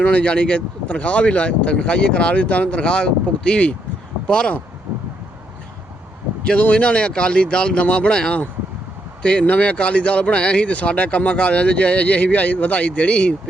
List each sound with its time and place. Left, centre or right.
0.0 s speech: left
6.6 s speech: left